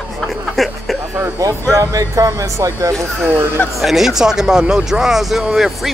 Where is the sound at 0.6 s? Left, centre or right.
Centre.